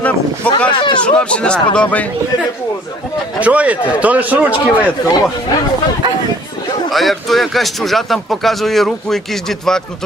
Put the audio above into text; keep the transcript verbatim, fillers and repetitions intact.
Нам покажете, що нам ще не сподобає. Чуєте? То лиш ручки видко. О. А як то якась чужа там показує руку, якийсь дітвак, ну то.